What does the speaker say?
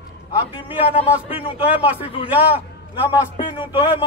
Απ' τη μία να μας πίνουν το αίμα στη δουλειά, να μας πίνουν το αίμα.